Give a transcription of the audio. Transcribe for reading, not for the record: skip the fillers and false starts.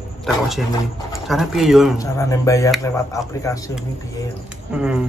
Takok sini. Cara piye yo? Carane bayar lewat aplikasi ini piye?